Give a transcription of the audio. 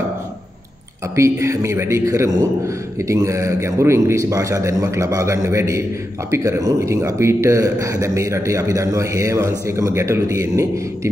අපි මේ වැඩේ කරමු. ඉතින් ගැඹුරු ඉංග්‍රීසි භාෂා දැනුමක් ලබා ගන්න වැඩේ අපි කරමු. ඉතින් අපිට දැන් මේ රටේ අපි දන්නවා හැම අංශයකම ගැටලු තියෙන්නේ. ඉතින්.